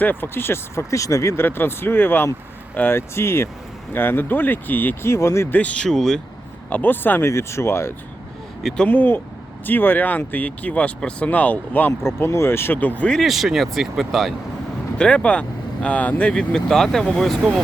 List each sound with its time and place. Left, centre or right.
0.0 s speech: left
1.5 s speech: left
5.5 s speech: centre
6.7 s speech: left
13.2 s speech: centre
14.9 s speech: centre